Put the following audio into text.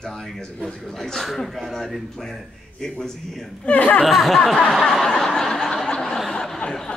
Dying as it was. He goes, I swear to God, I didn't plan it. It was him.